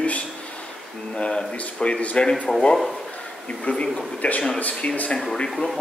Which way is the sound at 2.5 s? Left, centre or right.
Centre.